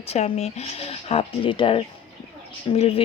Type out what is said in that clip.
আমি half litre milk.